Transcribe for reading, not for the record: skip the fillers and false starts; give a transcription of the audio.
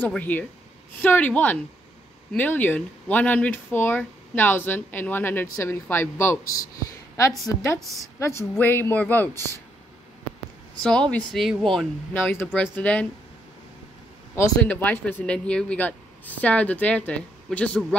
Over here, 31,104,175 votes. That's way more votes. So obviously won. Now he's the president. Also in the vice president here we got Sara Duterte, which is